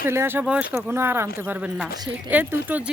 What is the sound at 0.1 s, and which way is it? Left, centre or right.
Speech, right.